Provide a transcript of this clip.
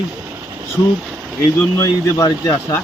সুখ, এই জন্য ঈদে বাড়িতে আসা।